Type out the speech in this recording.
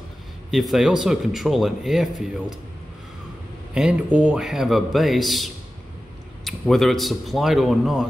If they also control an airfield and or have a base, whether it's supplied or not,